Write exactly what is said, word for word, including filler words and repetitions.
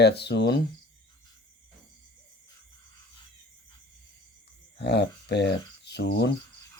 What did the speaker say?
ดศูนย์ ห้าแปดศูนย์